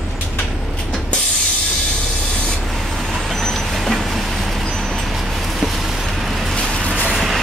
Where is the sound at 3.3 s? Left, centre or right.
Centre.